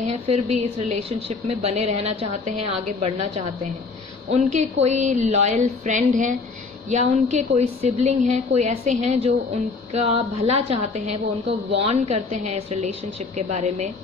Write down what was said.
हैं, फिर भी इस रिलेशनशिप में बने रहना चाहते हैं, आगे बढ़ना चाहते हैं। उनके कोई लॉयल फ्रेंड हैं या उनके कोई सिबलिंग हैं, कोई ऐसे हैं जो उनका भला चाहते हैं, वो उनको वार्न करते हैं इस रिलेशनशिप के बारे में।